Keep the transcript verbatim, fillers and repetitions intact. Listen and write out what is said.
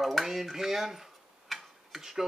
Our weighing pan. Let's go.